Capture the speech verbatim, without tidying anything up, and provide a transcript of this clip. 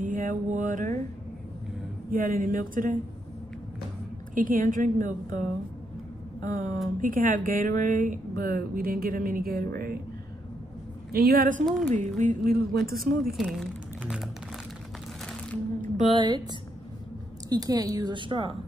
You had water. Yeah. You had any milk today? No. He can't drink milk though. Um, he can have Gatorade, but we didn't get him any Gatorade. And you had a smoothie. We we went to Smoothie King. Yeah. Mm-hmm. But he can't use a straw.